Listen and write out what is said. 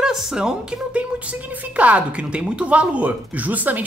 que não tem muito significado, que não tem muito valor. Justamente.